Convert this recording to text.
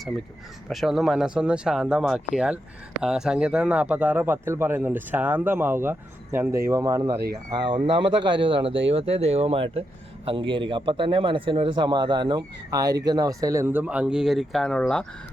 ശ്രമിക്കും. പക്ഷെ ഒന്ന് മനസ്സൊന്ന് ശാന്തമാക്കിയാൽ, സങ്കീർത്തനം 46:10 പറയുന്നുണ്ട്, ശാന്തമാവുക, ഞാൻ ദൈവമാണെന്നറിയുക. ഒന്നാമത്തെ കാര്യം ഇതാണ്, ദൈവത്തെ ദൈവമായിട്ട് അംഗീകരിക്കുക. അപ്പം തന്നെ മനസ്സിനൊരു സമാധാനവും ആയിരിക്കുന്ന അവസ്ഥയിൽ എന്തും അംഗീകരിക്കാനുള്ള